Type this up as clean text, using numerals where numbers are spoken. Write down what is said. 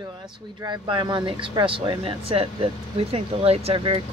To us, we drive by them on the expressway and that's it. That we think the lights are very